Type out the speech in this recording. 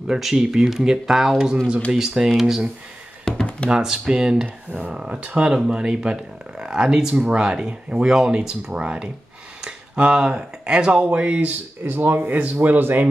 They're cheap. You can get thousands of these things and not spend a ton of money, but I need some variety, and we all need some variety. As always, as well as the